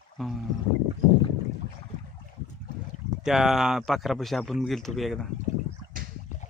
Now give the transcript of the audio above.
त्या पाखरापाशी आपण गेलतो की एकदा.